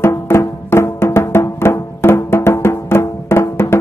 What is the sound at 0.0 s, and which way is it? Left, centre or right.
Music, left.